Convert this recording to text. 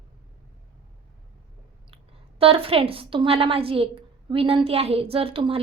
तर फ्रेंड्स, तुम्हाला माझी एक विनंती आहे, जर तुम्हाला.